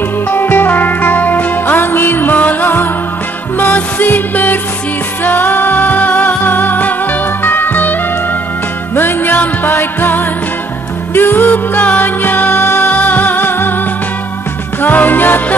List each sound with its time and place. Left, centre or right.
0.3 s music: left
14.8 s music: left